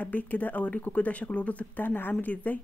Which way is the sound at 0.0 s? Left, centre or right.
Left.